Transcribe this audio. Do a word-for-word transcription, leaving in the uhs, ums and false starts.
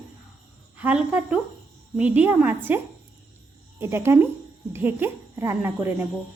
হালকা to medium আছে এটাকে আমি ঢেকে রান্না করে নেব।